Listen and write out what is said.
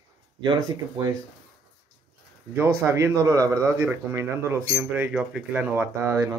Y ahora sí que pues, yo sabiéndolo la verdad y recomendándolo siempre, yo apliqué la novatada de no